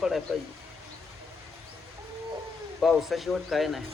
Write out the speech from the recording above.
पडाय पाहिजे. पावसाशिवाय काय नाही.